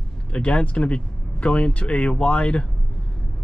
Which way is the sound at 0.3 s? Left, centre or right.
Left.